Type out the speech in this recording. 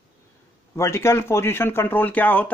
Vertical position control क्या होता